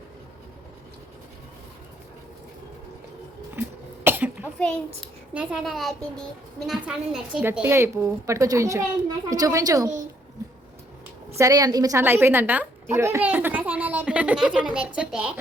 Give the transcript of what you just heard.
Friends, నా channel అయిపోయింది. మీ నా ఛానల్ నచ్చితే గట్టిగా అయిపో, పట్టుకో, చూపించు. ఫ్రెండ్స్, నా ఛానల్ చూపించు. అయిపోయింది. సరే, ఈమె ఛానల్ అయిపోయిందంట. ఓకే ఫ్రెండ్స్, నా ఛానల్ అయిపోయింది. నా ఛానల్ నచ్చితే.